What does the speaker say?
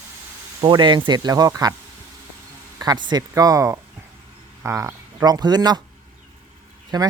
โปแดงเสร็จแล้วก็ขัด ขัดเสร็จก็ รองพื้นเนาะ ใช่ไหม?